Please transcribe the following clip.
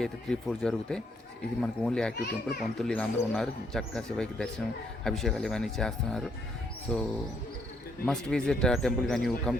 అయితే 3-4 జరుగుతాయి. ఇది మనకు only active temple. పంతులు వీళ్ళందరూ ఉన్నారు. చక్కగా శివయ్యకి దర్శనం, అభిషేకాలు ఇవన్నీ చేస్తున్నారు. So must visit temple when you come.